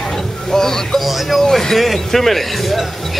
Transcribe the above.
Oh, come on, no way. 2 minutes.